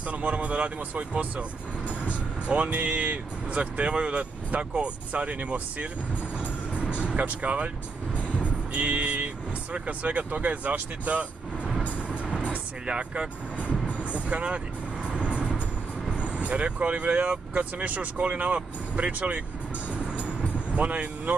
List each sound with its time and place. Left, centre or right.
0.0 s speech: right
2.4 s speech: right
6.7 s music: right
8.5 s speech: right
12.1 s vehicle: right
15.0 s music: right
16.1 s speech: right
19.9 s music: right